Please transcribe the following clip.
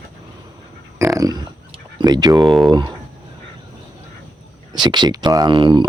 Yan. Medyo siksik na ang